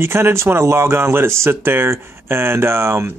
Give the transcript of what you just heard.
You kind of just want to log on, let it sit there, and